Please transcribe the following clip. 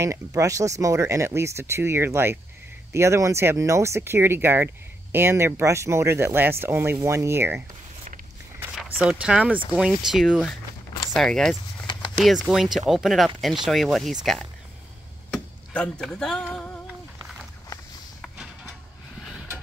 Brushless motor and at least a 2-year life. The other ones have no security guard and their brush motor that lasts only 1 year. So Tom is going to, sorry guys, he is going to open it up and show you what he's got. Dun, dun, dun, dun.